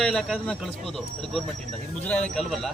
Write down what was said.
ಇಲಾಖೆ ಆದ್ರೆ ನಾನು ಕಳಿಸ್ಬೋದು, ಇದು ಗೌರ್ಮೆಂಟಿಂದ. ಇದು ಮುಜರಾಯಿ ಇಲಾಖೆ ಅಲ್ವಲ್ಲ.